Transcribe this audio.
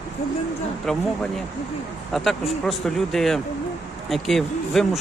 травмовані, а також просто люди, які вимушені.